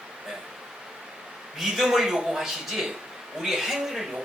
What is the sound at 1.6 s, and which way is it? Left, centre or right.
A man's voice, centre.